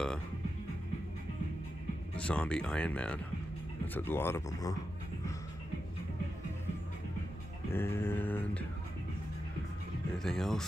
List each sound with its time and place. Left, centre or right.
2.1 s speech: centre
7.7 s speech: centre
10.1 s speech: centre